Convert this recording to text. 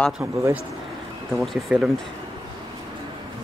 Van bewust. Dat wordt gefilmd.